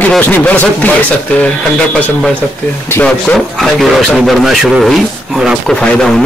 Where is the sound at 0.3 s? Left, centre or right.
Left.